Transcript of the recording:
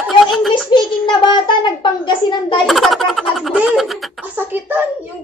Yung English speaking na bata, nagpangasinan dahil sa prank na Hindi. Asakitan. Yung